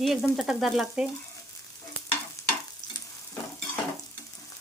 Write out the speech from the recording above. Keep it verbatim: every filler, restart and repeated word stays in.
ही एकदम चटकदार लागते.